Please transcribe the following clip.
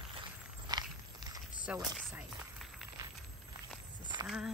So excited. Sa